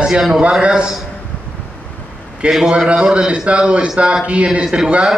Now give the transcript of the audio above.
Casiano Vargas, que el gobernador del estado está aquí en este lugar.